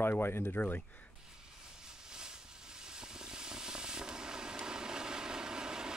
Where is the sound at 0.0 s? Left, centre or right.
Left.